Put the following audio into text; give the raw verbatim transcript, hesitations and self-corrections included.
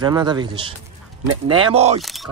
Spremna da vidiš? Ne, nemoj!